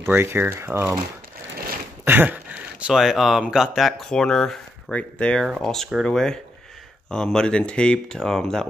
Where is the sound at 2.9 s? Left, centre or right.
Centre.